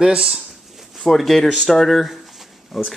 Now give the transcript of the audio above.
This Florida Gator starter, I was